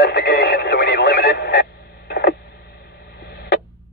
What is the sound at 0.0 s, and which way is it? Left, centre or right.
Radio, left.